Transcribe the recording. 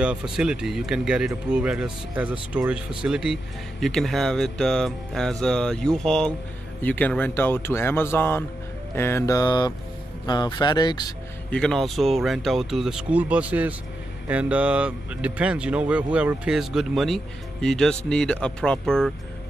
Facility. You can get it approved as a storage facility. You can have it as a U-Haul. You can rent out to Amazon and FedEx. You can also rent out to the school buses, and depends, you know, whoever pays good money. You just need a proper